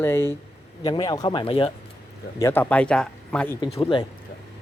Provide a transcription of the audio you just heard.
เลยยังไม่เอาเข้าใหม่มาเยอะ เดี๋ยวต่อไปจะมาอีกเป็นชุดเลย